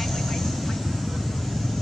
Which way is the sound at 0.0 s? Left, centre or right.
Centre.